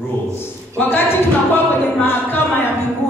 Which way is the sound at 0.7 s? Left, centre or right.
Left.